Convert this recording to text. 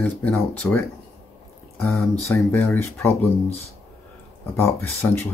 Has been out to it, saying various problems about this central